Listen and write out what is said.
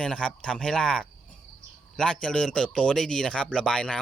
นะครับทำให้รากเจริญเติบโตได้ดีนะครับ ระบายน้ำ